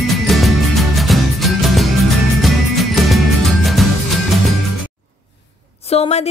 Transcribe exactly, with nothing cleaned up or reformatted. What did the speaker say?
Soma.